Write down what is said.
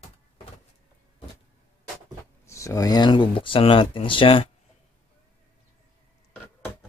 So ayan, bubuksan natin siya.